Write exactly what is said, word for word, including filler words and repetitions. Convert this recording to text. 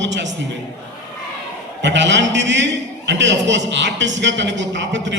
చేస్తుంది. బట్ అలాంటిది అంటే, of course artist గా తనకు తాపత్రయం.